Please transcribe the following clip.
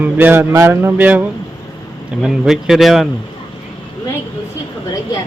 બે મારે ન બેહવું, મને ભૂખ્યું રહેવાનું. મેં કીધું શી ખબર 11.